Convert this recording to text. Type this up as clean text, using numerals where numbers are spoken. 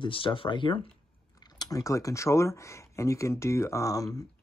This stuff right here. And click controller, and you can do